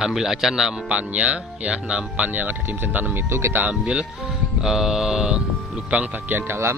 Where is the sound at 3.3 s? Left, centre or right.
Right.